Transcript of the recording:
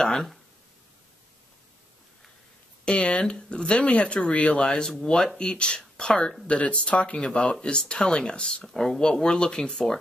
On. And then we have to realize what each part that it's talking about is telling us, or what we're looking for.